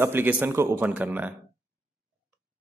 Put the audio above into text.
Application को open करना है।